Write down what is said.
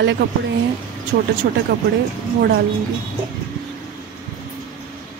वाले कपड़े हैं, छोटे छोटे कपड़े, वो डालूँगी।